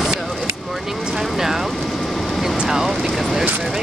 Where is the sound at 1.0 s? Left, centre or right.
Centre.